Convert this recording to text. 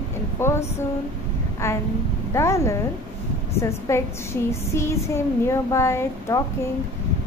In person, and Dylan suspects she sees him nearby talking.